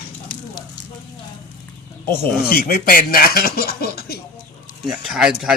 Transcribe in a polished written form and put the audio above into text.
โอ้โหฉีกไม่เป็นนะ เนี่ยชาย